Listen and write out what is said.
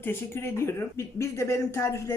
Teşekkür ediyorum. Bir de benim tariflerimi